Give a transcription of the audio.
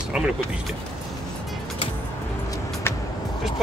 I'm going to put these down. Just